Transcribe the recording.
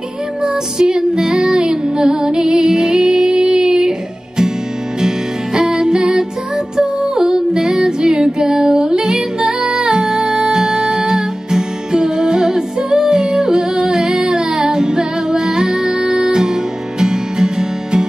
もしないのに、あなたと同じ香りの香水を選んだわ。